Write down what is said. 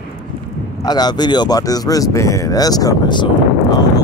I got a video about this wristband. That's coming soon. I don't know.